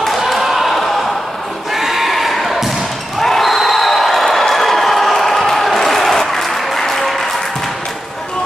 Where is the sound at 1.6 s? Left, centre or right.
Centre.